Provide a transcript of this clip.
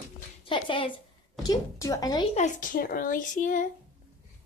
So it says, do, do. I know you guys can't really see it.